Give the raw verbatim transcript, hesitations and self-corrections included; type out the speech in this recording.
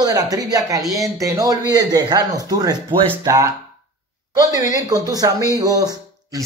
De la trivia caliente, no olvides dejarnos tu respuesta, condividir con tus amigos y